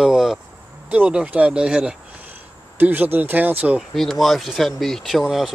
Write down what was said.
So, did a little dumpster dive today. Had to do something in town, so me and the wife just had to be chilling out.